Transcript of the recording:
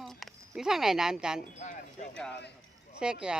อยู่ทางไหนนะอาจารย์ เซกา